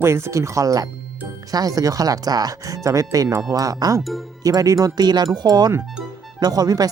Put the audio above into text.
เว้น skin collab ใช่ skin collab จะไม่เป็นเนาะเพราะว่าอ้าวอีบาดีโดนตีแล้วทุกคน เราควรวิ่งไป